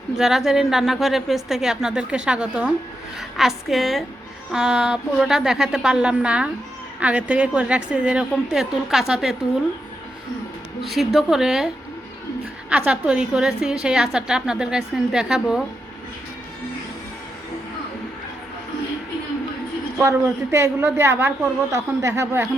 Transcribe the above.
যারা জেরিন রান্নাঘরের পেজ থেকে আপনাদেরকে স্বাগতম। আজকে পুরোটা দেখাতে পারলাম না, আগে থেকে করে রাখছি। যেরকম তেঁতুল, কাঁচা তেঁতুল সিদ্ধ করে আচার তৈরি করেছি, সেই আচারটা আপনাদের কাছে দেখাবো। পরবর্তীতে এগুলো দিয়ে আবার করব, তখন দেখাবো। এখন।